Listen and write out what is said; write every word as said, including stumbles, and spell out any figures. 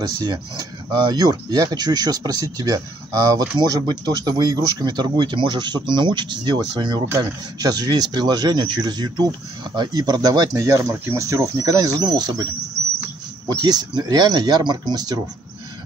Россия. А, Юр, я хочу еще спросить тебя, а вот может быть то, что вы игрушками торгуете, может что-то научитесь делать своими руками? Сейчас же есть приложение через YouTube, а, и продавать на ярмарке мастеров. Никогда не задумывался об этом? Вот есть реально ярмарка мастеров.